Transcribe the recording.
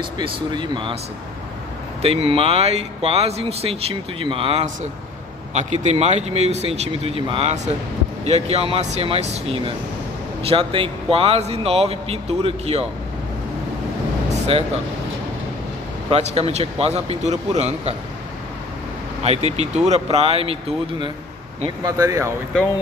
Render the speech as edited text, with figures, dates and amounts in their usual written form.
Espessura de massa. Tem mais quase 1 centímetro de massa. Aqui tem mais de meio centímetro de massa. E aqui é uma massinha mais fina. Já tem quase 9 pinturas aqui, ó. Certo? Praticamente é quase uma pintura por ano, cara. Aí tem pintura, prime, tudo, né? Muito material. Então.